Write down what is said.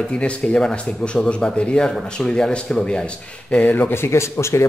Maletines que llevan hasta incluso dos baterías. Bueno, eso lo ideal es que lo veáis. Lo que sí que os quería